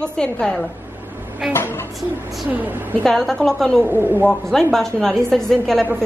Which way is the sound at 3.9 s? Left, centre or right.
Right.